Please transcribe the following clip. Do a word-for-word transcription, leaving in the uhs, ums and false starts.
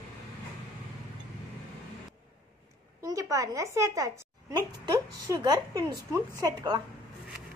இங்கே பாருங்க, சேர்த்தாச்சு. நெக்ஸ்ட்டு சுகர் ரெண்டு ஸ்பூன் சேர்த்துக்கலாம்.